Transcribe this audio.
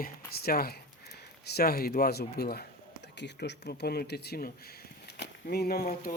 Стяги і два зубила. Таких, тож пропонуйте ціну. Мій номер.